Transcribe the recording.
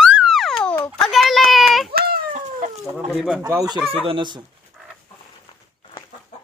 पकडले. हे बघ, पावशेर सुद्धा नसून.